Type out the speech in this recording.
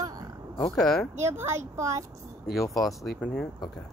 Okay. They're probably fall asleep. You'll fall asleep in here? Okay.